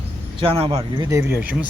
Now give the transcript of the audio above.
Canavar gibi debriyajımız.